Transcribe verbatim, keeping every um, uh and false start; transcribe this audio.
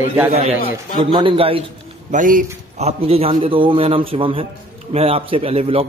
क्या कहना चाहेंगे? Good morning guys. भाई आप मुझे जानते तो हो, मेरा नाम शिवम है। मैं आपसे पहले व्लॉग।